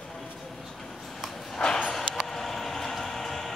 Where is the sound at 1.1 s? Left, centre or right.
Centre.